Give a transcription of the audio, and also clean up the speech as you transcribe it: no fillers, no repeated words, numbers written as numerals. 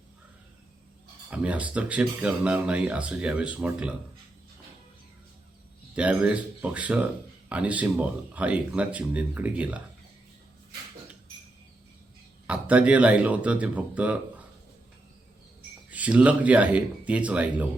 आम्ही हस्तक्षेप करणार नाही असं ज्यावेळेस म्हटलं, त्यावेळेस पक्ष आणि सिम्बॉल हा एकनाथ शिंदेकडे गेला. आत्ता जे राहिलं होतं ते फक्त शिल्लक जे आहे तेच राहिलं होतं.